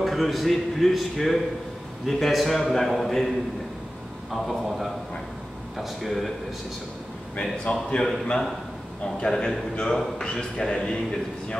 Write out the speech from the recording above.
Creuser plus que l'épaisseur de la rondelle en profondeur. Ouais. Parce que c'est ça. Mais disons, théoriquement, on calerait le Bouddha jusqu'à la ligne de division.